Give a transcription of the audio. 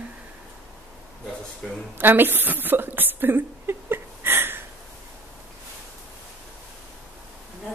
That's a spoon. I mean, fuck spoon.